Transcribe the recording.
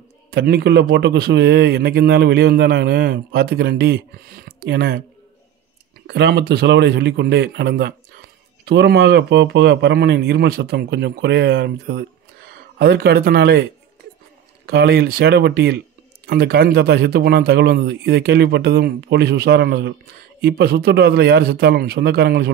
தண்ணிக்குள்ளே போட்ட கொசுவு என்னைக்கு இருந்தாலும் வெளியே வந்தானு பார்த்துக்கிறேன்டி என கிராமத்து சொலவடை சொல்லிக்கொண்டே நடந்தான். தூரமாக போக போக பரமனின் இருமல் சத்தம் கொஞ்சம் குறைய ஆரம்பித்தது. அதற்கு அடுத்த நாளே காலையில் சேடப்பட்டியில் அந்த காந்தி தாத்தா செத்து போனான் தகவல் வந்தது. இதை கேள்விப்பட்டதும் போலீஸ் உஷாரானார்கள். இப்போ சுற்றுவட்டாரத்தில் யார் செத்தாலும் சொந்தக்காரங்களை.